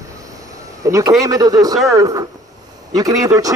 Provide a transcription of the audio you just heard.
And you came into this earth, you can either choose.